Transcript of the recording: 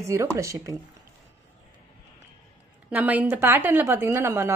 0 plus shipping. நம்ம இந்த பேட்டர்னில் பார்த்தீங்கன்னா நம்ம